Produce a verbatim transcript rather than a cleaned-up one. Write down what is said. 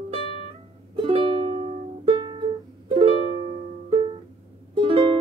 (no speech)